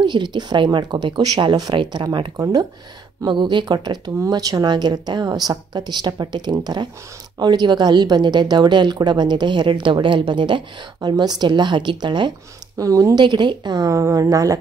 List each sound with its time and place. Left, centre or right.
0.0 s speech: right
3.3 s speech: right
4.3 s a woman's voice: right
11.0 s speech: right
12.7 s a woman's voice: right
13.2 s a woman's voice: right